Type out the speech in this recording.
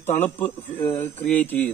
തണുപ്പ് ക്രിയേറ്റ് ചെയ്യുന്നു.